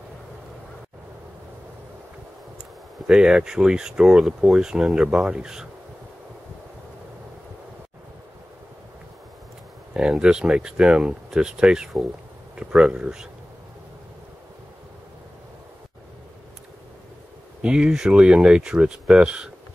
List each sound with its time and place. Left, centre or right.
3.1 s speech: centre
9.9 s speech: centre
17.6 s speech: centre